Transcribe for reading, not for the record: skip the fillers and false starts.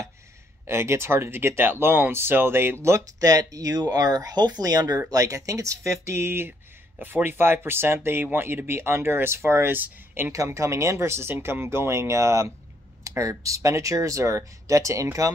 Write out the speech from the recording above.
It gets harder to get that loan. So they looked that you are hopefully under, like, I think it's 50, 45% they want you to be under as far as income coming in versus income going, or expenditures or debt to income.